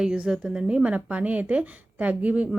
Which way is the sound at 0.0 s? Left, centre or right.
Centre.